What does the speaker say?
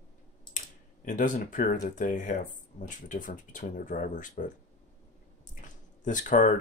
It doesn't appear that they have much of a difference between their drivers, but this card